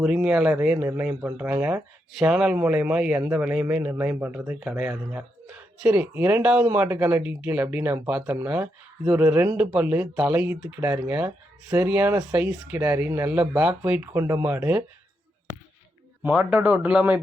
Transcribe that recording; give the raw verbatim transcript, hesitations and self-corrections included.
உரிமையாளரே நிர்ணயம் பண்ணுறாங்க. சேனல் மூலயமா எந்த விலையுமே நிர்ணயம் பண்ணுறது கிடையாதுங்க. சரி, இரண்டாவது மாட்டுக்கான டீட்டெயில் அப்படின்னு நம்ம பார்த்தோம்னா, இது ஒரு ரெண்டு பல்லு தலையீத்து கிடாரிங்க. சரியான சைஸ் கிடாரி, நல்ல பேக் வெயிட் கொண்ட மாடு. மாட்டோட உடலமைப்பு.